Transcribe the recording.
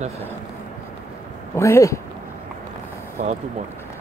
À faire. Ouais. Enfin, un peu moins.